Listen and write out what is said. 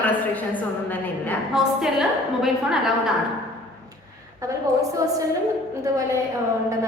Restrictions ഒന്നും തന്നെ ഇല്ല. ഹോസ്റ്റലിൽ mobile phone allowed ആണ്. അതുപോലെ ബോയ്സ് ഹോസ്റ്റലിലും ഇതുപോലെ ഉണ്ടെന്ന്.